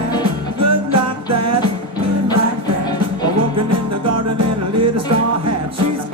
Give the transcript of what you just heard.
Good like that, good like that. Walking in the garden in a little straw hat. She's